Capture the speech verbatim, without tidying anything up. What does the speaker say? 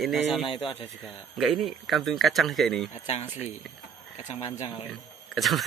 Ini Nah, sana itu ada juga. Enggak, ini kambing kacang juga ini. Kacang asli. Kacang panjang kalau ini. Kacang.